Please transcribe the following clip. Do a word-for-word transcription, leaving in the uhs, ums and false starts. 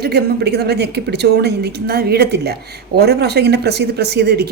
ഒരു ഗമ്മം പിടിക്കുന്ന പോലെ ഞെക്കി പിടിച്ചുകൊണ്ട് ഇരിക്കുന്ന വീഴത്തില്ല. ഓരോ പ്രാവശ്യം ഇങ്ങനെ പ്രസ് ചെയ്ത് പ്രസ് ചെയ്ത് ഇരിക്കും.